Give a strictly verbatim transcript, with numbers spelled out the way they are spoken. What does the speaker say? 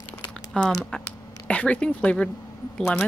Um, everything flavored lemon.